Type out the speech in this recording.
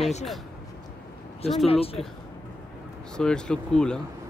Just to look, so it's look cool, huh?